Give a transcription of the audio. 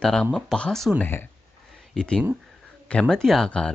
තරම්ම පහසු නැහැ. ඉතින් කැමති ආකාරයට.